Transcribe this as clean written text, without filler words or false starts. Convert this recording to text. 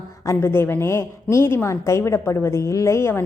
அன்பு தேவனே, நீதிமான் கைவிடப்படுவது இல்லை, அவன்.